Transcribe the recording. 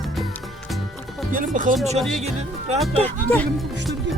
Gelin bakalım dışarıya gelin. Rahat rahat yiyin. Gelin kuşlar gelin.